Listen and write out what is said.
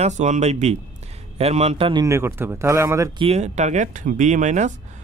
One by B এর মানটা নির্ণয় করতে হবে। তাহলে আমাদের কি target? B minus.